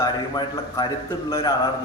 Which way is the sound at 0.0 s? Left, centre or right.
Centre.